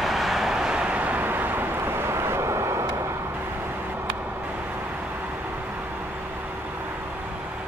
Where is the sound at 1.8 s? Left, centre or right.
Right.